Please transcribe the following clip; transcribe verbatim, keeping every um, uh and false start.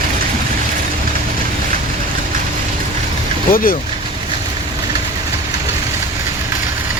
શું થયું?